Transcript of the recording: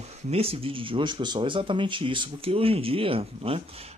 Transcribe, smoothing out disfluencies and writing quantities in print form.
Nesse vídeo de hoje, pessoal, é exatamente isso, porque hoje em dia, né,